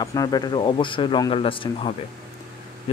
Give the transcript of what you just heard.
আপনার ব্যাটারি অবশ্যই লঙ্গার লাস্টিং হবে।